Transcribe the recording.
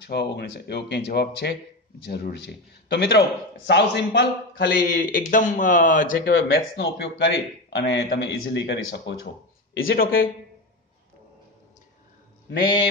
6 19, એવો કંઈ જવાબ છે? જરૂર છે. તો મિત્રો, સાવ સિમ્પલ, ખાલી એકદમ જે કહેવાય મેથ્સનો ઉપયોગ કરી અને તમે ઇઝીલી કરી શકો છો. Is it okay? ને?